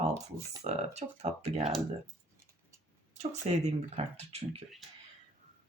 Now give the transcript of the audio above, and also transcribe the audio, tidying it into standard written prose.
Altılısı. Çok tatlı geldi. Çok sevdiğim bir karttır çünkü.